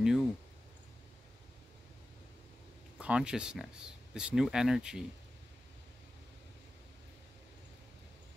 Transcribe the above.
New consciousness, this new energy.